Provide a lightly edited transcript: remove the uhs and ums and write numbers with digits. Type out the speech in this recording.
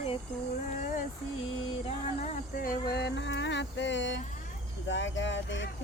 तुळसी रानात वनात जागा देते.